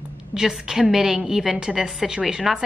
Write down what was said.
just committing even to this situation. Not saying